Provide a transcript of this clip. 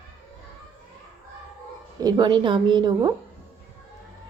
এরপরে নামিয়ে নেব।